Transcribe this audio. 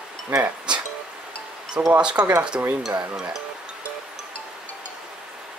ねえ、そこ足かけなくてもいいんじゃないのね。